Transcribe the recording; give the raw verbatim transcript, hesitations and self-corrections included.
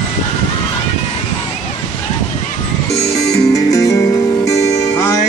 I